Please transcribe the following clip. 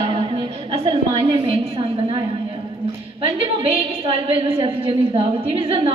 آپ نے، اصل معنی میں انسان بنایا ہے آپ نے۔ وۄنۍ دِمو بیٚیہِ أکِس طالبہِ علمس یَتھ چٮ۪نٕچ دعوت، ییٚمِس زَن۔